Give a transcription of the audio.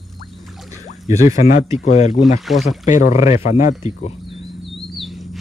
Yo soy fanático de algunas cosas, pero re fanático.